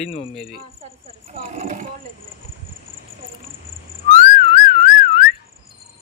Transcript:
Mummy ఇది. సరే సరే, సారీ, చూడలేదు, సరేనా?